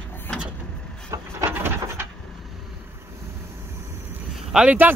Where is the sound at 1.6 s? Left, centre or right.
Right.